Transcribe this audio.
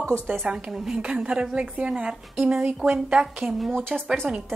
Ustedes saben que a mí me encanta reflexionar y me doy cuenta que muchas personitas